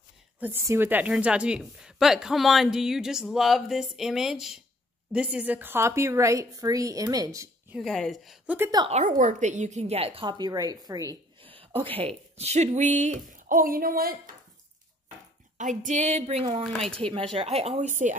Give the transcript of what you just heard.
Let's see what that turns out to be. But come on, do you just love this image? This is a copyright-free image. You guys, look at the artwork that you can get copyright-free. Okay, should we? Oh, you know what? I did bring along my tape measure. I always say